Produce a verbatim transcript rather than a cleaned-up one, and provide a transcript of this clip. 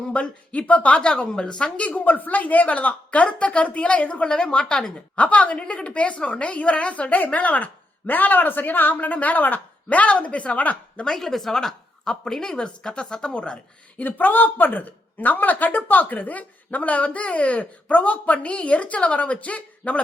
கும்பல், இப்ப பாஜக கும்பல், சங்கி கும்பல் ஃபுல்லா இதே வேலைதான். கருத்த கருத்தியெல்லாம் எதிர்கொள்ளவே மாட்டானுங்க. அப்ப அங்க நின்னுகிட்டு பேசின உடனே இவர் என்ன சொல்லிட்டு, மேல வாடா, மேல வாடா, சரியான ஆம்பளைன்னா மேல வாடா, மேல வந்து பேசுற வாடா, இந்த மைக்ல பேசுற வாடா அப்படின்னு இவர் கத்த சத்தம் போடுறாரு. இது ப்ரொவோக் பண்றது, நம்மளை கடுப்பாக்குறது, நம்மளை வந்து ப்ரொவோக் பண்ணி எரிச்சலை வர வச்சு நம்மளை.